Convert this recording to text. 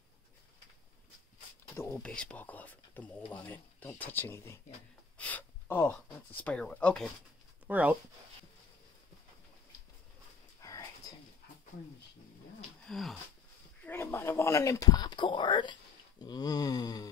The old baseball glove. The mold on it. Don't touch anything. Yeah. Oh, that's a spider web. Okay. We're out. All right. The popcorn machine, yeah. Oh. Anybody want any popcorn? Mmm.